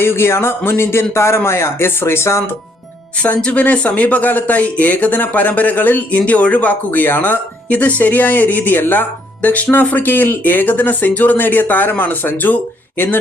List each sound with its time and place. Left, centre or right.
0.0 s speech: left
3.2 s speech: left